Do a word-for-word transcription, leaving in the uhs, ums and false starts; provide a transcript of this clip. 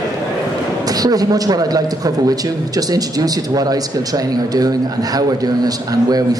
Pretty much what I'd like to cover with you, just introduce you to what iSkill Training are doing and how we're doing it and where we